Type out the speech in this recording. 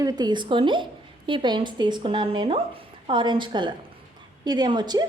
ఇవి తీసుకొని ఈ పెయింట్స్ తీసుకున్నాను నేను. Orange colour, ఇదేమొచ్చి.